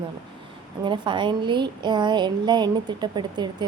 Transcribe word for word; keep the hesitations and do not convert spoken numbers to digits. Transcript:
പറഞ്ഞു. അങ്ങനെ ഫൈനലി എല്ലാം എണ്ണി തിട്ടപ്പെടുത്തി എടുത്ത്.